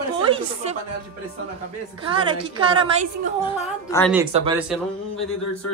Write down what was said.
Pois, você panela de pressão na cabeça? Cara, que cara mais enrolado. Ai, Nico, você tá parecendo um vendedor de sorvete.